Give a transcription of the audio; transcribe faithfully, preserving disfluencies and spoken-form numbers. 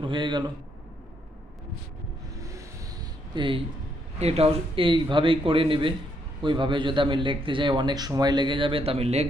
হয়ে গেল। এই এটাও এইভাবেই করে নেবে। ওইভাবে যদি আমি লিখতে যাই অনেক সময় লেগে যাবে, তা আমি লেখ।